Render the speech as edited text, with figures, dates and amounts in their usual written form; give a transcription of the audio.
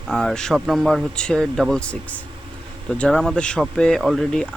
আর shop number হচ্ছে 66। তো যারা আমাদের শপে অলরেডি